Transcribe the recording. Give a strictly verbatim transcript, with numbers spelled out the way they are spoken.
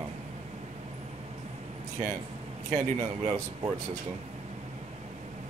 Can't, can't do nothing without a support system.